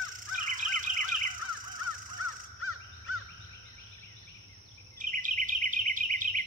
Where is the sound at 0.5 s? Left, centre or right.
Centre.